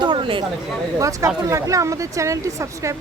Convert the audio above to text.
ধরনের গজ কাপড় লাগলে আমাদের চ্যানেলটি সাবস্ক্রাইব।